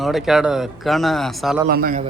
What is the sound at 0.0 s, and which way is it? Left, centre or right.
Speech, centre.